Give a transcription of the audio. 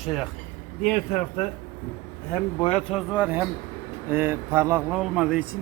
Diğer tarafta hem boya tozu var hem parlaklığı olmadığı için.